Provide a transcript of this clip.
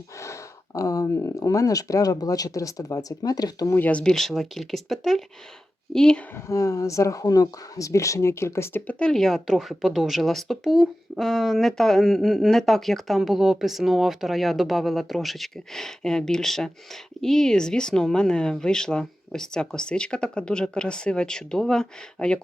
У мене ж пряжа була 420 метрів, тому я збільшила кількість петель. І за рахунок збільшення кількості петель я трохи подовжила стопу, не так, як там було описано у автора, я додала трошечки більше. І, звісно, у мене вийшла ось ця косичка, така дуже красива, чудова, яку